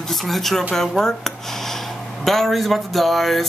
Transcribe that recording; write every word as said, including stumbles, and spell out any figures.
Just gonna hit you up at work. Battery's about to die.